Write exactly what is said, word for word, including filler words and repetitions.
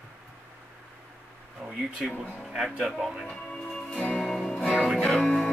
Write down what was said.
Oh, YouTube would act up on me. There we go.